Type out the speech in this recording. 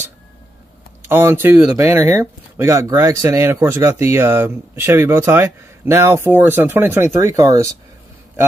On to the banner here. We got Gragson, and of course we got the Chevy Bowtie. Now for some 2023 cars.